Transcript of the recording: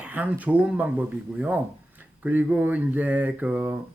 가장 좋은 방법이고요. 그리고 이제 그